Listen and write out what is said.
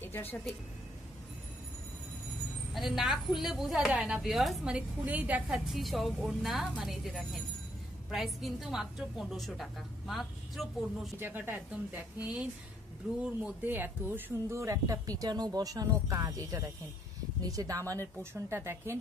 এটার সাথে মানে না খুললে বোঝা যায় না ভিউয়ার্স, মানে খুলেই দেখাচ্ছি সব ওড়না। মানে এই যে দেখেন প্রাইস কিন্তু মাত্র 1500 টাকা, মাত্র 1500 টাকাটা একদম দেখেন ব্লুর মধ্যে এত সুন্দর একটা পিটানো বসানো কাজ। এটা দেখেন নিচে দামানের পোষণটা দেখেন।